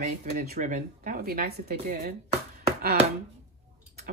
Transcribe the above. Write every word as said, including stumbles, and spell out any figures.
Eighth of an inch ribbon. That would be nice if they did. Um, I